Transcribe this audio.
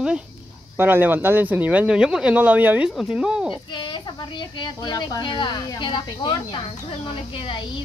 Para levantarle ese nivel. Yo porque no lo había visto, si no. Es que esa parrilla que ella tiene queda corta, entonces no le queda ahí.